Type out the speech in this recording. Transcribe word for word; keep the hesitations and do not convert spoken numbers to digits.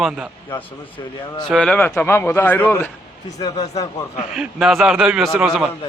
Zamanda. Yaşımı söyleyemem. Söyleme, tamam, o da ayrı oldu. Pis nefesten korkarım. Nazar değmiyorsun o zaman. Nazardan.